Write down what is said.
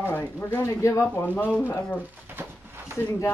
All right, we're going to give up on Mo ever sitting down.